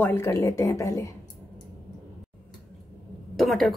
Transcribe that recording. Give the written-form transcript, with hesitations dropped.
Boil कर लेते हैं पहले। तो मटर को।